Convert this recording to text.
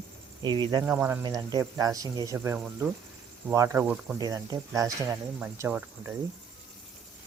ఈ విధంగా మనం ఏంటంటే ప్లాస్టింగ్ చేసేపోయే ముందు వాటర్ కొట్టుకుంటే ఏంటంటే ప్లాస్టింగ్ అనేది మంచిగా పట్టుకుంటుంది.